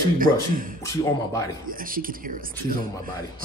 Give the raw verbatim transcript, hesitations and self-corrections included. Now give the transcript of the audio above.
She, bro, she, she on my body. Yeah, she can hear us. She's on my body.